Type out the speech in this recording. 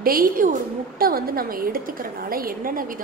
daily ஒரு முட்டை வந்து நம்ம எடுத்துக்கிறனால என்னென்ன வித